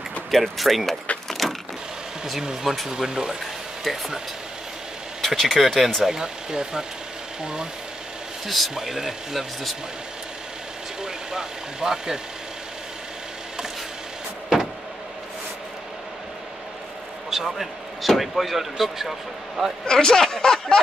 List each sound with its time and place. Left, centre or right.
0.3 s speech: centre
1.4 s vehicle: centre
2.6 s speech: centre
2.9 s speech: centre
5.2 s speech: centre
6.0 s speech: centre
8.5 s speech: centre
8.7 s speech: centre
11.0 s speech: centre
17.6 s speech: centre
19.9 s speech: centre